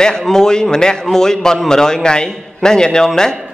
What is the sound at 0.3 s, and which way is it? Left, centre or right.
A man's voice, centre.